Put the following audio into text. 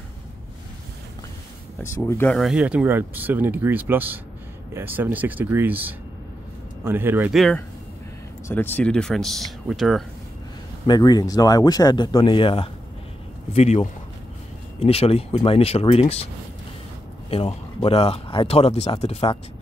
Let's see what we got right here. I think we're at 70 degrees plus. Yeah, 76 degrees on the head right there. So let's see the difference with our meg readings. Now, I wish I had done a video initially with my initial readings, but I thought of this after the fact.